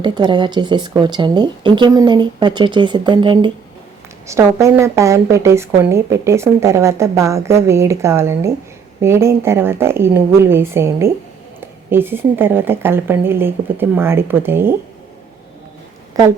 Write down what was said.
త్వరగా చేసేసుకోవచ్చండి. ఇంకేముందండి, పచ్చడి చేసేద్దాం రండి. స్టవ్ పైన ప్యాన్ పెట్టేసుకోండి. పెట్టేసిన తర్వాత బాగా వేడి కావాలండి. వేడైన తర్వాత ఈ నువ్వులు వేసేయండి. వేసేసిన తర్వాత కలపండి, లేకపోతే మాడిపోతాయి.